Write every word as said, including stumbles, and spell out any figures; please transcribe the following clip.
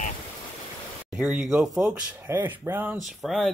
Here you go, folks. Hash browns fried.